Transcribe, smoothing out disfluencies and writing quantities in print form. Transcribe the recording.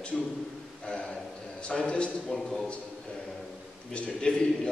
Two scientists, one called Mr. Diffie and the